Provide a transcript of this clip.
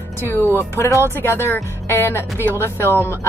to put it all together and be able to film.